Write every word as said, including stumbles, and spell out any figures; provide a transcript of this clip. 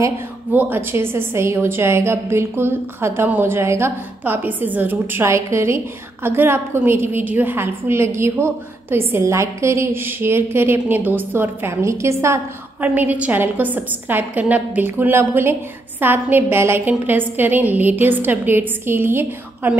है वो अच्छे से सही हो जाएगा, बिल्कुल ख़त्म हो जाएगा। तो आप इसे ज़रूर ट्राई करें। अगर आपको मेरी वीडियो हेल्पफुल लगी हो तो इसे लाइक करें, शेयर करें अपने दोस्तों और फैमिली के साथ, और मेरे चैनल को सब्सक्राइब करना बिल्कुल ना भूलें। साथ में bell icon press करें लेटेस्ट अपडेट्स के लिए। और।